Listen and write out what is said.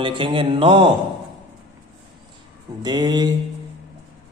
लिखेंगे नो, दे।